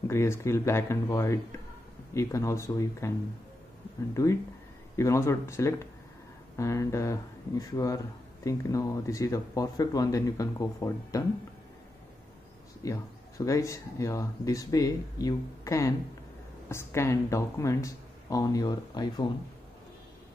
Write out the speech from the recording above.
Grayscale, black and white. You can also do it. You can also select, and if you are thinking no, this is a perfect one, then you can go for done. Yeah, so guys, yeah, this way you can scan documents on your iPhone.